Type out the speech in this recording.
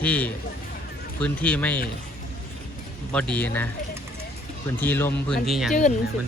ที่พื้นที่ไม่ บ่ดีนะ พื้นที่ลมพื้นที่หยัง มันจื้น มัน